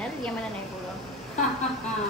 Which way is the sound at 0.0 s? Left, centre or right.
Centre.